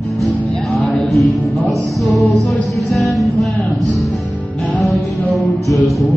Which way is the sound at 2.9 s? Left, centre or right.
Centre.